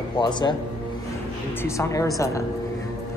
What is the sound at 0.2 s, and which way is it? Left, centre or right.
Speech, centre.